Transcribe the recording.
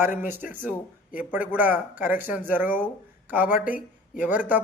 వారి మిస్టేక్స్ ఎప్పటికి కూడా కరెక్షన్ జరగవు. కాబట్టి ఎవరి తప్పు.